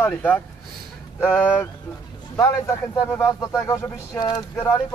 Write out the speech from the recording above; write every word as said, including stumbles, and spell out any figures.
Tak? E, dalej zachęcamy Was do tego, żebyście zbierali.